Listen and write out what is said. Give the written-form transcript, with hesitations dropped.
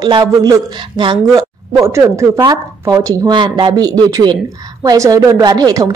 Là Vương Lực ngã ngựa, Bộ trưởng Tư pháp Phó Chính Hòa đã bị điều chuyển. Ngoại giới đồn đoán hệ thống.